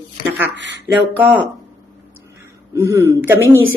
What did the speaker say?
นะคะ แล้วก็ จะไม่มี